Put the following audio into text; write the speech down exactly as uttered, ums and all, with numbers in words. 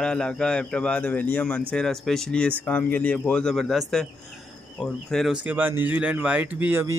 इलाका एबटाबाद, हवेलियाँ, मनसेरा स्पेशली इस काम के लिए बहुत ज़बरदस्त है। और फिर उसके बाद New Zealand white भी अभी।